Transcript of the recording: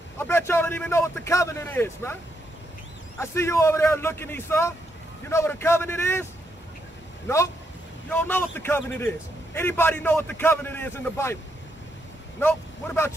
I bet y'all don't even know what the covenant is, man. I see you over there looking, Esau. You know what a covenant is? Nope. You don't know what the covenant is. Anybody know what the covenant is in the Bible? Nope. What about